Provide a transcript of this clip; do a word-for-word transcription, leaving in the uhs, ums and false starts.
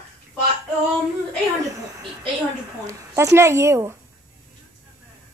Five, um, eight hundred point, eight hundred points. That's not you.